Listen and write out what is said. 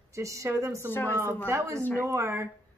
Just show them some love. That was Noor.